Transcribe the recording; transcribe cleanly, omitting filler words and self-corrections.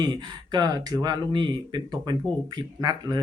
ก็ถือว่าลูกหนี้ตกเป็นผู้ผิดนัดเลย